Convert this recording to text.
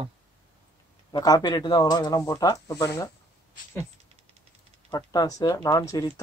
இந்த copy rate தான் வரும் இதெல்லாம் போட்டால். இப்போ பாருங்கள், பட்டாசு நான் சிரித்தால்.